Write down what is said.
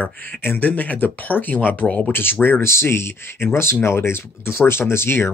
And then they had the parking lot brawl, which is rare to see in wrestling nowadays, the first time this year.